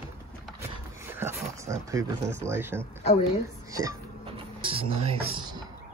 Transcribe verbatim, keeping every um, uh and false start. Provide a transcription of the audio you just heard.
No, it's not poop, it's insulation. Oh, it is? Yeah. This is nice.